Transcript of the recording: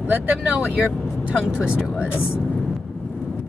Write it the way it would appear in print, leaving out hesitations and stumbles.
Let them know what your tongue twister was.